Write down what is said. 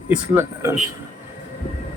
ইসলাম।